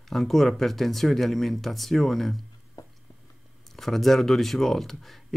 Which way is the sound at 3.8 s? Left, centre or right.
Centre.